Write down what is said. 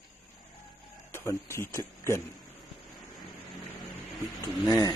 Thuan ti tek ken. Mi tu ne.